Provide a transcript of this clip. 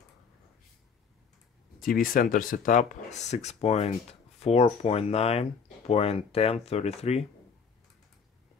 TV Center setup 6.4.9.1033.